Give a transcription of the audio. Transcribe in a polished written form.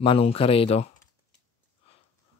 Ma non credo.